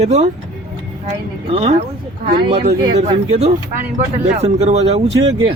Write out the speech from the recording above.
તો હા, માતાજી દર્શન કે તો પાણી બોટલ. દર્શન કરવા જવું છે કે?